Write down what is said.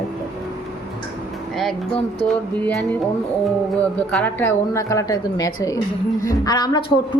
একদম তোর বিরিয়ানি ও কালারটা, অন্য কালারটা একদম ম্যাচ হয়ে গেছে। আর আমরা ছোট।